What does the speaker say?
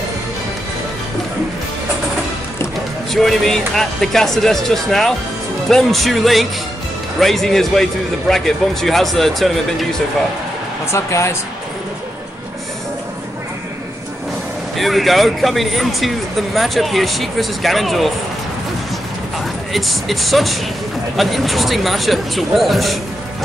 Joining me at the caster desk just now, Bombchu Link, raising his way through the bracket. Bombchu, how's the tournament been to you so far? What's up, guys? Here we go, coming into the matchup here, Sheik versus Ganondorf. It's such an interesting matchup to watch.